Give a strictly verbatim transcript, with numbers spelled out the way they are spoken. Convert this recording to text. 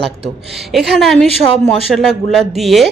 লাগতো। এখানে আমি সব মশলাগুলো দিয়ে।